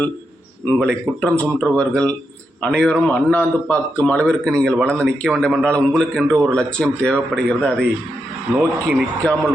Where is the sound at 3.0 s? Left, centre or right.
Left.